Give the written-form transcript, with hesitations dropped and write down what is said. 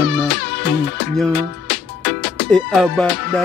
Ɲa e abada.